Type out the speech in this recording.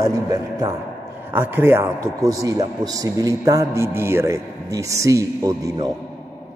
La libertà, ha creato così la possibilità di dire di sì o di no.